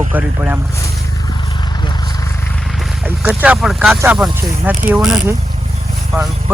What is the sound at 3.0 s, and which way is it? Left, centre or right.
Speech, centre.